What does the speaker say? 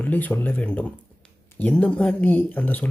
சொல்லை சொல்ல வேண்டும். எந்த மாதிரி அந்த சொல்லை.